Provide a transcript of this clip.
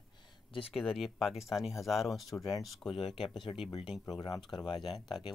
जिसके ज़रिए पाकिस्तानी हज़ारों स्टूडेंट्स को जो है capacity building programmes करवाए जाएँ ताकि।